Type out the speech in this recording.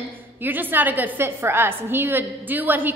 You're just not a good fit for us. And he would do what he